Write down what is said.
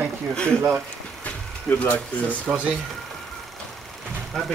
Thank you. Good luck. Good luck to you. Scotty.